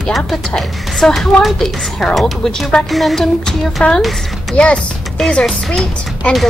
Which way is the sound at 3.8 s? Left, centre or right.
Left.